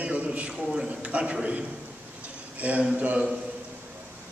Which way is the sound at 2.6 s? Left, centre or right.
Right.